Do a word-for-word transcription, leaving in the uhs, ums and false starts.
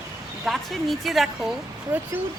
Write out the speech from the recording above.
গাছের নিচে দেখো প্রচুর।